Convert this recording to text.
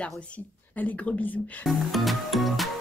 Aussi. Allez, gros bisous.